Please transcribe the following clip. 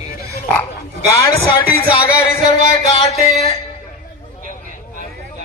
Guard साठी जागा reserve आहे. गार्डने.